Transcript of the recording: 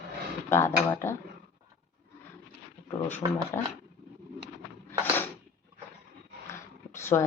একটু আদা বাটা, একটু রসুন বাটা, একটু সয়া।